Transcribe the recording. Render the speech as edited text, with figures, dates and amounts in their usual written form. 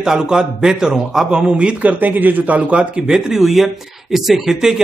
ताल्लुकात बेहतर हों। अब हम उम्मीद करते हैं कि ये जो ताल्लुकात की बेहतरी हुई है, इससे खित्ते के।